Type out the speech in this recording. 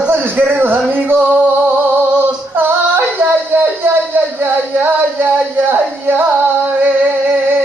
Noches, queridos amigos. Ay, ay, ay.